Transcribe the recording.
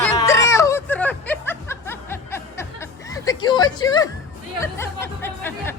Інтригу трохи. Такі очі. Я вже сама думаю, може, я.